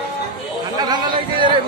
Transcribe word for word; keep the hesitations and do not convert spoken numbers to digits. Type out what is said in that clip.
ঠান্ডা ঠান্ডা লাগছে।